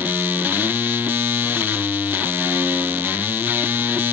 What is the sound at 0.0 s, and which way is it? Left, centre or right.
Music, right.